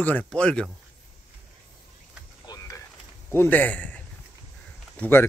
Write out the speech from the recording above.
뻘거네, 뻘겨. 꼰대. 꼰대. 누가 이렇게.